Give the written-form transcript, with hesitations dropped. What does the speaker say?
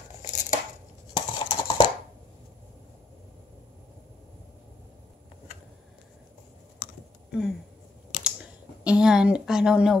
And I don't know